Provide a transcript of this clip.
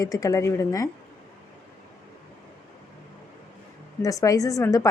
சேர்த்து கிளறி விடுங்க. இந்த ஸ்பைசஸ் வந்து